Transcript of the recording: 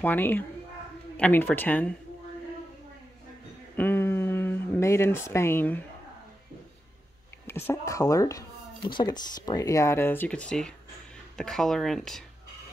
20. I mean for 10. Made in Spain. Is that colored? Looks like it's sprayed. Yeah, it is. You could see the colorant.